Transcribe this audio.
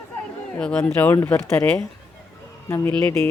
ಇವಾಗ ಒಂದು ರೌಂಡ್ ಬರ್ತಾರೆ ನಮ್ಮ ಇಲ್ಲಿಡಿ.